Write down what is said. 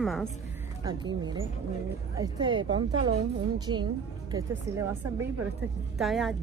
Más aquí, miren, este pantalón, un jean, que este sí le va a servir, pero este es talla.